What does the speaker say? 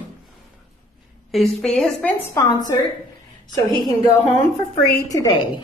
His fee has been sponsored, so he can go home for free today.